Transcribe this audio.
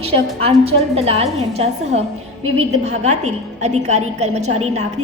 आंचल दलाल यांच्यासह विविध भागातील अधिकारी, कर्मचारी, नागरिक.